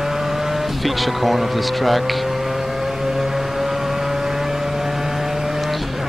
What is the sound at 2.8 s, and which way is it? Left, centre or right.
Vehicle, centre.